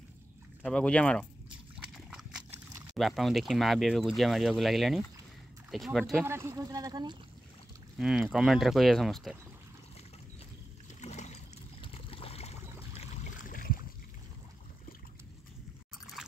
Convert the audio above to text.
ବାପା, ଗୁଜିଆ ମାର। ବାପାଙ୍କୁ ଦେଖି ମା ବି ଏବେ ଗୁଜିଆ ମାରିବାକୁ ଲାଗିଲାଣି, ଦେଖିପାରୁଥିବେ। ଠିକ ହଉଛି ନା ଦେଖନି। କମେଣ୍ଟରେ କହିବେ ସମସ୍ତେ।